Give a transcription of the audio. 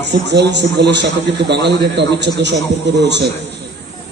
ফুটবলের সাথে কিন্তু বাঙালির একটা অবিচ্ছেদ্য সম্পর্ক রয়েছে।